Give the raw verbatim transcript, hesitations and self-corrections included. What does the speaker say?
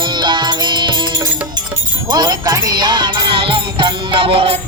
ஒரு கனியானாலும் கண்ணபுரத்து.